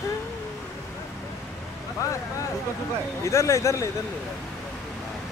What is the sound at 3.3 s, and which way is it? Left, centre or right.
Speech, left.